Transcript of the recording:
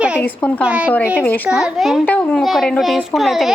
ఒక tea spoon cornflour అయితే వేసిన, ఉంటే ఒక 2 టీ స్పూన్లు అయితే.